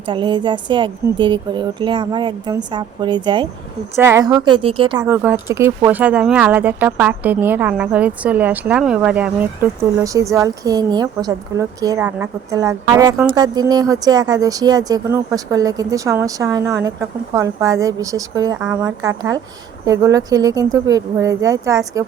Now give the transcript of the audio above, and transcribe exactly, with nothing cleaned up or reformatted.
তাহলে হয়ে যাচ্ছে, একদিন দেরি করে উঠলে আমার একদম চাপ পড়ে যায়। যাই হোক, এদিকে ঠাকুর ঘর থেকে প্রসাদ আমি আলাদা একটা পাত্রে নিয়ে রান্নাঘরে চলে আসলাম। এবারে আমি একটু তুলসী জল খেয়ে নিয়ে প্রসাদগুলো খেয়ে রান্না করতে লাগবো। আর এখনকার দিনে হচ্ছে একাদশী আর যে কোনো উপোস করলে কিন্তু সমস্যা হয় না, অনেক রকম ফল পাওয়া যায়, বিশেষ করে আমার কাঁঠাল, এগুলো খেলে কিন্তু পেট ভরে যায়। তো আজকে।